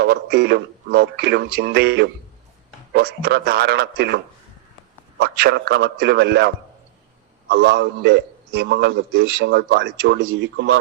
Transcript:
പ്രവൃത്തിയിലും നോക്കിലും ചിന്തയിലും വസ്ത്രധാരണത്തിലും ഭക്ഷണക്രമത്തിലുമെല്ലാം അള്ളാഹുവിന്റെ നിയമങ്ങൾ നിർദ്ദേശങ്ങൾ പാലിച്ചുകൊണ്ട് ജീവിക്കുമാർ.